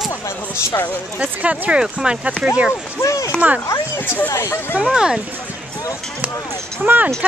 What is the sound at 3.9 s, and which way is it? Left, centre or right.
Speech, left.